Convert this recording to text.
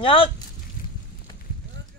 Nhất.